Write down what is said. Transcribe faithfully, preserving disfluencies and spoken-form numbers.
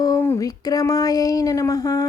ఓం విక్రమాయై నమః.